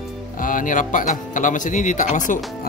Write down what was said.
Ni rapat lah. Kalau macam ni dia tak masuk.